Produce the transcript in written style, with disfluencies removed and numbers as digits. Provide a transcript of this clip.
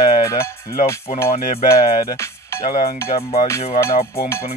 Love put on the bed. Y'all you and a pump.